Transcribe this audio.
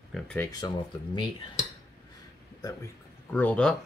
I'm going to take some of the meat that we grilled up.